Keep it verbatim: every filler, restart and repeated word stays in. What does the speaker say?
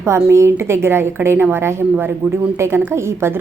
మీ ఇంటి దగ్గర ఎక్కడైనా వారాహి అమ్మవారి గుడి ఉంటే కనుక ఈ పది.